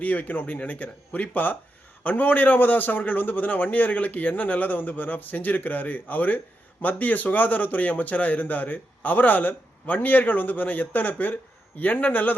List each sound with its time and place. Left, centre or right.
0.0 s a man's voice: left